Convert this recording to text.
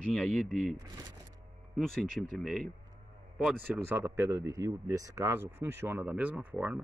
Aí de 1,5 cm. Pode ser usada pedra de rio, nesse caso funciona da mesma forma.